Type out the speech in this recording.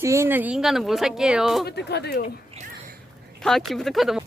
뒤에 있는 이 인간은 뭘 살게요? 기프트 카드요. 다 기프트 카드.